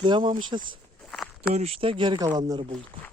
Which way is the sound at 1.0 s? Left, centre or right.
Centre.